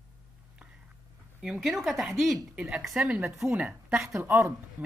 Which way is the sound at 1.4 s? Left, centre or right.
Centre.